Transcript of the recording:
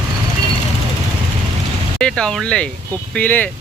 ഈ ടൗണിലെ കുപ്പിയിൽ